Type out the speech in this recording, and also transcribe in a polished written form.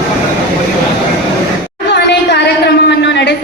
ಅనే ಕಾರ್ಯಕ್ರಮವನ್ನು ನಡೆಸಿ.